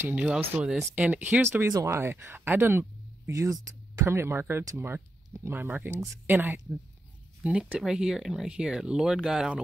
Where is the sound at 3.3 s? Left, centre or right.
Right.